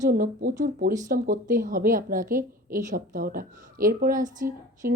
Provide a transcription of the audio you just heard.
জন্য প্রচুর পরিশ্রম করতে হবে আপনাকে এই সপ্তাহটা। এরপরে আসছি।